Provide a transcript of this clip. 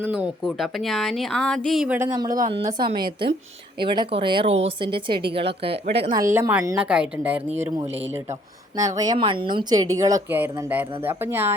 നോക്കൂ കേട്ടോ. അപ്പം ഞാൻ ആദ്യം ഇവിടെ നമ്മൾ വന്ന സമയത്ത് ഇവിടെ കുറേ റോസിന്റെ ചെടികളൊക്കെ ഇവിടെ നല്ല മണ്ണൊക്കെ ആയിട്ടുണ്ടായിരുന്നു ഈ ഒരു മൂലയിൽ കേട്ടോ. നിറയെ മണ്ണും ചെടികളൊക്കെ ആയിരുന്നു ഉണ്ടായിരുന്നത്. അപ്പം ഞാൻ